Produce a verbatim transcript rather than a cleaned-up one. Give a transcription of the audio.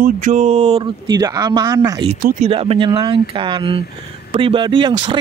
Jujur, tidak amanah, itu tidak menyenangkan. Pribadi yang sering